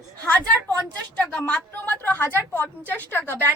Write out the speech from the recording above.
1050 টাকা, মাত্র মাত্র 1050 টাকা।